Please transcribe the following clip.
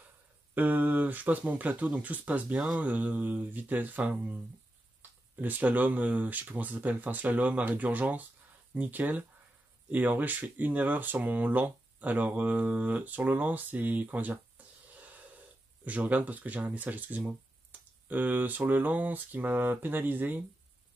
Je passe mon plateau, donc tout se passe bien. Vitesse, enfin, le slalom, je sais plus comment ça s'appelle, enfin slalom, arrêt d'urgence, nickel. Et en vrai, je fais une erreur sur mon lent. Alors, sur le lent, c'est, comment dire? Je regarde parce que j'ai un message, excusez-moi. Sur le lent, ce qui m'a pénalisé,